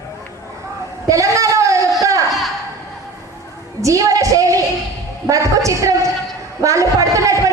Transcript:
తెలంగాణ యొక్క జీవన శైలి, బతుకు చిత్రం, వాళ్ళు పడుతున్నటువంటి.